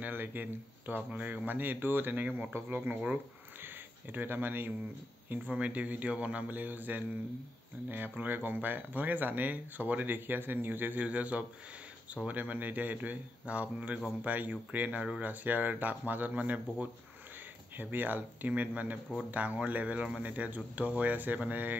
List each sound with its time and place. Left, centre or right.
0.0 s speech: right
2.5 s speech: right
5.3 s speech: right
11.1 s speech: right